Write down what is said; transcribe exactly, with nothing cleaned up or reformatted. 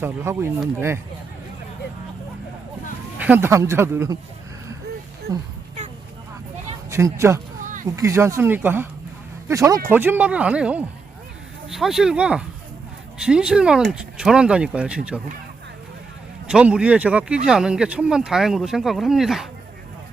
를 하고 있는데 남자들은 진짜 웃기지 않습니까? 근데 저는 거짓말을 안 해요. 사실과 진실만은 전한다니까요, 진짜로. 저 무리에 제가 끼지 않은 게 천만 다행으로 생각을 합니다.